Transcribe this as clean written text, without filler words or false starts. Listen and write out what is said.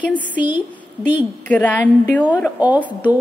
Can see the grandeur of